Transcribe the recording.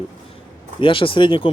Я ще середняком.